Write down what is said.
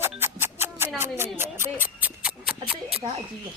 ချင်းတောင်းလေးနဲ့ယူမယ်အသေးအသေးအဒါအကြီး။